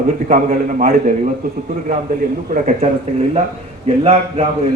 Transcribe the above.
ಅಭಿವೃದ್ಧಿ ಕಾಮಗಾರಿಗಳನ್ನು ಮಾಡಿದ್ದೇವೆ. ಇವತ್ತು ಸುತ್ತೂರು ಗ್ರಾಮದಲ್ಲಿ ಎಲ್ಲೂ ಕೂಡ ಕಚ್ಚಾ ರಸ್ತೆಗಳಿಲ್ಲ. ಎಲ್ಲಾ ಗ್ರಾಮ.